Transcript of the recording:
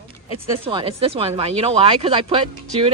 It's this one. It's this one, mine. You know why? Because I put June.